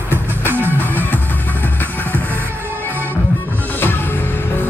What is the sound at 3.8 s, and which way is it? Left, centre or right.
Music, left.